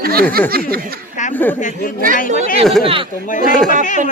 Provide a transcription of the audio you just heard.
ถามดูแท้จริงไห้บ่แห้ง ไห้บ่แห้ง